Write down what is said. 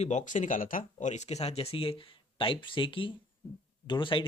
Box से निकाला था और इसके साथ जैसे ये टाइप से की दोनों साइड।